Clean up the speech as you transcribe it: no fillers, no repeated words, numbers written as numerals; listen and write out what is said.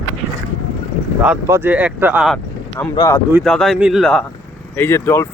রাত বাজে 1টা 8। আমরা দুই দাদাই মিল্লা এই যে।